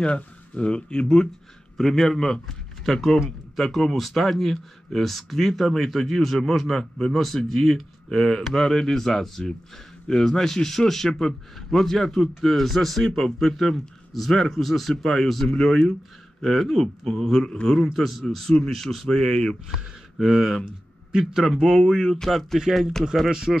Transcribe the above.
І будь примерно в такому стані з квітами, і тоді вже можна виносити її на реалізацію. Значить, що ще? От я тут засипав, потім зверху засипаю землею, ну, ґрунтосумішу своєю, підтрамбовую так тихенько, хорошо.